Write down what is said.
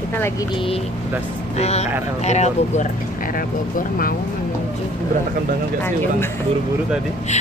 Kita lagi di Udah di KRL Bogor. KRL Bogor. KRL Bogor mau menuju ke Berantakan banget gak sih orang buru-buru tadi?